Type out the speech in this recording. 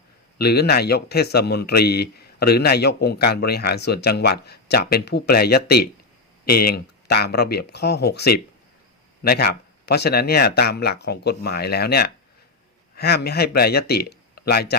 หรือนายกเทศมนตรี หรือนายกองค์การบริหารส่วนจังหวัดจะเป็นผู้แปรยติ เองตามระเบียบข้อ 60 นะครับ เพราะฉะนั้นเนี่ยตามหลักของกฎหมายแล้วเนี่ย ห้ามไม่ให้แปรยติรายจ่าย